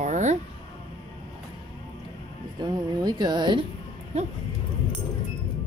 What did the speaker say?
He's doing really good. No.